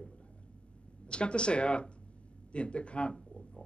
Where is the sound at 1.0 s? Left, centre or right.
Left.